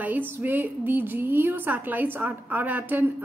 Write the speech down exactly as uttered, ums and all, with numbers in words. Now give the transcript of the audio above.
Where the G E O satellites are, are at an